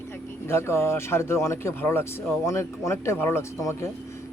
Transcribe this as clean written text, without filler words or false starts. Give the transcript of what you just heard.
দেখ, শাড়িতে অনেককে ভালো লাগছে, অনেকটাই ভালো লাগছে তোমাকে।